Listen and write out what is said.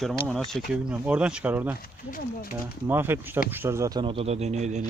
Ama nasıl çekiyor bilmiyorum. Oradan çıkar oradan. Buradan mı? Ya, mahvetmişler kuşları zaten odada deneye deneye.